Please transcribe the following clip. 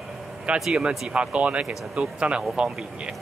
加支咁樣自拍桿咧，其實都真係好方便嘅。